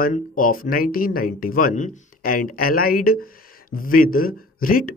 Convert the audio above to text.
of 1991 and allied with Writ.